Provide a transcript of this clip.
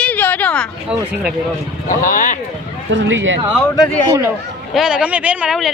જો જો માં. આવો શિંગડા પહેરો. હા, લઈ જાય. હું લઉં એવા તો ગમે પેરમાં રાહુલ.